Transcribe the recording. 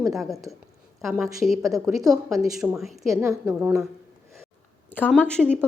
ನಿಮ್ಮದಾಗತ್ತೆ. ಕಾಮಾಕ್ಷಿ ದೀಪದ ಕುರಿತು ಒಂದಿಷ್ಟು ಮಾಹಿತಿಯನ್ನು ನೋಡೋಣ. ಕಾಮಾಕ್ಷಿ ದೀಪ.